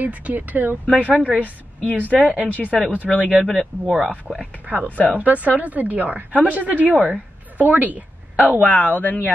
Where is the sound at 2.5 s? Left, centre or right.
Left.